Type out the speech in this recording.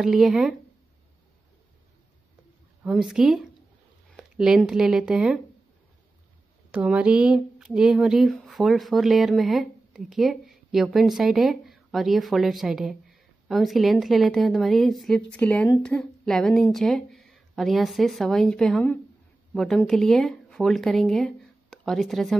लिए हैं। हम इसकी लेंथ ले लेते हैं। तो हमारी फोर लेयर में है। देखिए ये ओपन साइड है और ये फोल्डेड साइड है। अब हम इसकी लेंथ ले लेते हैं। तो हमारी स्लीव्स की लेंथ 11 इंच है और यहाँ से 1.25 इंच पे हम बॉटम के लिए फोल्ड करेंगे और इस तरह से हम।